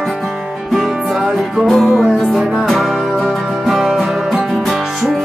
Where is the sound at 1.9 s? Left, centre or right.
Centre.